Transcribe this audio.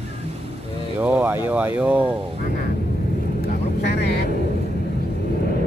Ayo, ayo, ayo. Mangan. Lah ngono seret.